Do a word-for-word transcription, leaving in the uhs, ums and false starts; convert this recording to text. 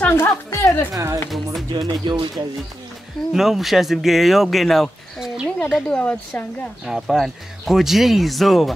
Hakutere. N'obushazi bweyobwe nawe. Eh, ninga dadi wawe atushanga. Hapana. Kugira izuba.